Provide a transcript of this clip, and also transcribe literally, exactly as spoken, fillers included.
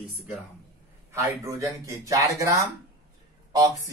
ग्राम, hydrogen के चार ग्राम, oxygen.